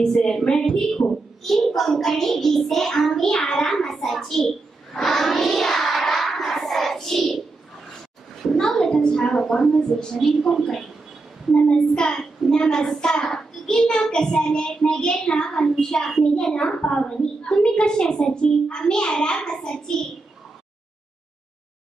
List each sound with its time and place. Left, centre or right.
0.0 s a woman's voice: centre
1.4 s a child's voice: centre
2.0 s child singing: centre
8.4 s a woman's voice: centre
11.7 s a child's voice: left
16.0 s a child's voice: centre
16.3 s a child's voice: left
16.8 s a woman's voice: left